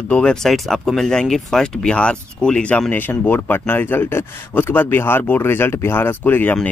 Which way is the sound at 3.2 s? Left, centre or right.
Left.